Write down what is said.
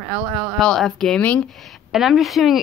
LLLF Gaming, and I'm just doing